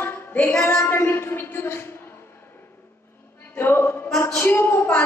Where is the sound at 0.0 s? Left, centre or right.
Left.